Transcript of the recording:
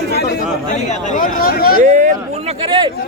ए, बोल नका रे.